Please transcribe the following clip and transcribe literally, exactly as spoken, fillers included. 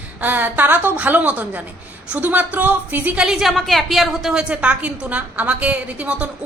তারা তো ভালো মতন জানে। শুধুমাত্র ফিজিক্যালি যে আমাকে অ্যাপিয়ার হতে হয়েছে তা কিন্তু না, আমাকে রীতিমতন।